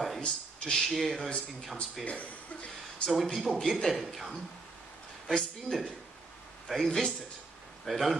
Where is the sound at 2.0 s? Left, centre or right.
Left.